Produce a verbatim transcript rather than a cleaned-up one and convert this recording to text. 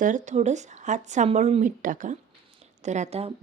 तर थोडंसं हात सांभाळून मीठ टाका. तर आता.